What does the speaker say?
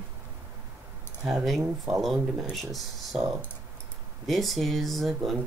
having following dimensions. So this is going